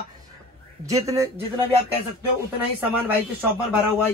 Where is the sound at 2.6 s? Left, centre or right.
Centre.